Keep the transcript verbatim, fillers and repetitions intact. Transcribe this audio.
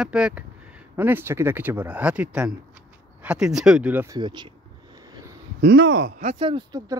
Ünnepek. Na nézd csak ide, kicsi barát, hát itten, hát itt zöldül a földség. Na, hát szervusztok.